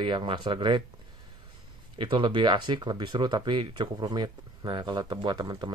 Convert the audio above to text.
Yang master grade itu lebih asik, lebih seru, tapi cukup rumit. Nah, kalau buat teman-teman.